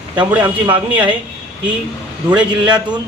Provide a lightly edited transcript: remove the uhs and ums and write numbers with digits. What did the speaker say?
त्यामुळे आमची मागणी आहे की धुळे जिल्ह्यातून.